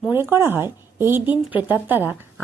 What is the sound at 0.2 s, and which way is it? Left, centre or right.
Speech, centre.